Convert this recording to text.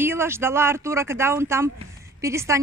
Ждала Артура, когда он там перестанет.